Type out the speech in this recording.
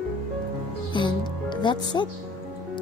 And that's it.